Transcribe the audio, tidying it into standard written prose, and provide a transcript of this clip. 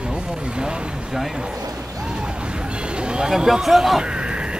Nobody, no, giants. Godzilla!